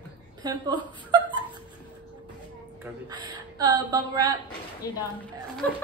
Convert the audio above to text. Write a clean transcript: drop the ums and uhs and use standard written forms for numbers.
Pimple. Garbage. Bubble wrap. You're done.